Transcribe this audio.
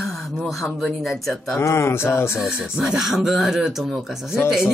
あ、もう半分になっちゃったと思うか、そうそうそうそう。まだ半分あると思うかさ、それって。